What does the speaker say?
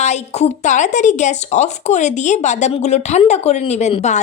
তাই খুব তাড়াতাড়ি গ্যাস অফ করে দিয়ে বাদামগুলো ঠান্ডা করে নেবেন।